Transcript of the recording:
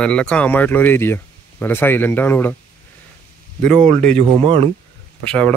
നല്ല കാമായിട്ടുള്ളൊരു ഏരിയ, നല്ല സൈലന്റ് ആണ് ഇവിടെ. ഇതൊരു ഓൾഡ് ഏജ് ഹോമാണ്. പക്ഷെ അവിടെ.